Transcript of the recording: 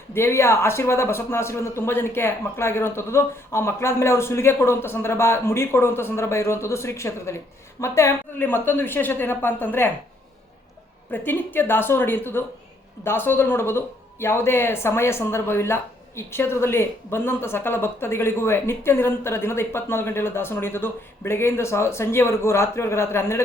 ದೇವಿಯ ಆಶೀರ್ವಾದ, ಬಸಪ್ಪನ ಆಶೀರ್ವಾದ ತುಂಬ ಜನಕ್ಕೆ ಮಕ್ಕಳಾಗಿರುವಂಥದ್ದು. ಆ ಮಕ್ಕಳಾದ ಮೇಲೆ ಅವರು ಸುಲಿಗೆ ಕೊಡುವಂಥ ಸಂದರ್ಭ, ಮುಡಿ ಕೊಡುವಂಥ ಸಂದರ್ಭ ಇರುವಂಥದ್ದು ಶ್ರೀ ಕ್ಷೇತ್ರದಲ್ಲಿ. ಮತ್ತು ಅದರಲ್ಲಿ ಮತ್ತೊಂದು ವಿಶೇಷತೆ ಏನಪ್ಪ ಅಂತಂದರೆ, ಪ್ರತಿನಿತ್ಯ ದಾಸೋಹ ನಡೆಯುವಂಥದ್ದು. ದಾಸೋಹದಲ್ಲಿ ನೋಡ್ಬೋದು, ಯಾವುದೇ ಸಮಯ ಸಂದರ್ಭವಿಲ್ಲ. ಈ ಕ್ಷೇತ್ರದಲ್ಲಿ ಬಂದಂಥ ಸಕಲ ಭಕ್ತಾದಿಗಳಿಗೂ ನಿತ್ಯ ನಿರಂತರ ದಿನದ 24 ಗಂಟೆಯಲ್ಲಿ ದಾಸೋಹ ನಡೆಯುವಂಥದ್ದು. ಬೆಳಗ್ಗೆಯಿಂದ ಸಂಜೆವರೆಗೂ, ರಾತ್ರಿವರೆಗೂ, ರಾತ್ರಿ 12.